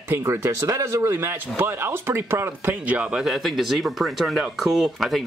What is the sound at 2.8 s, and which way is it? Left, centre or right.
Speech, centre.